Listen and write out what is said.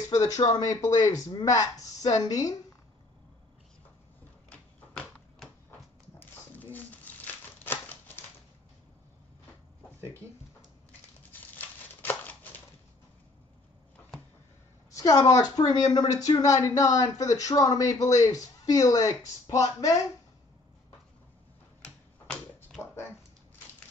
For the Toronto Maple Leafs, Mats Sundin. Mats Sundin. Thicky. Skybox Premium number to 299 for the Toronto Maple Leafs, Felix Potvin. Felix Potvin.